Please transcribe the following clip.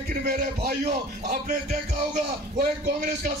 लेकिन मेरे भाइयों, आपने देखा होगा वो एक कांग्रेस का।